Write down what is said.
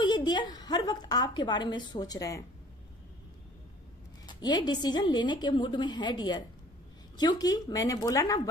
ये डियर हर वक्त आपके बारे में सोच रहे हैं, ये डिसीजन लेने के मूड में है डियर, क्योंकि मैंने बोला ना।